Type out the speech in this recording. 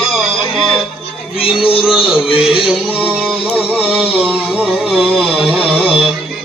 వినురవేమా.